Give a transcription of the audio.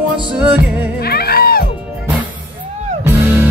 Once again.